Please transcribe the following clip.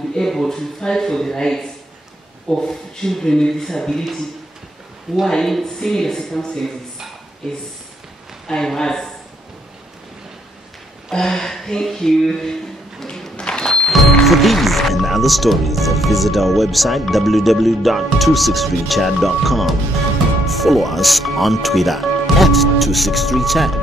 Be able to fight for the rights of children with disability who are in similar circumstances as I was. Thank you. For these and other stories, visit our website www.263chat.com. Follow us on Twitter at 263chat.